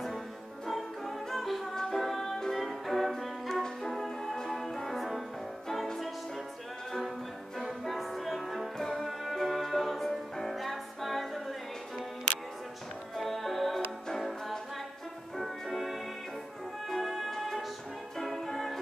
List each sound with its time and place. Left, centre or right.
0.7 s music: centre
7.5 s music: centre
13.1 s music: centre